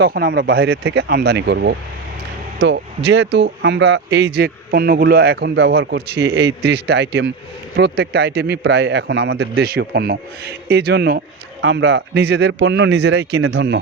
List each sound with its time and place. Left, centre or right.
0.0 s speech: right